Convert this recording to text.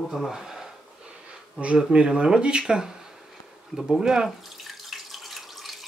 Вот она, уже отмеренная водичка. Добавляю.